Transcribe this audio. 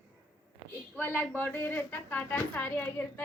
Equal ಆಗಿ border ಇರುತ್ತೆ, cotton ಸಾರಿ ಆಗಿರುತ್ತೆ.